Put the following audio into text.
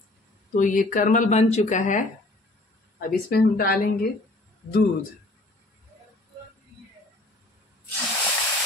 तो ये करमल बन चुका है। अब इसमें हम डालेंगे दूध।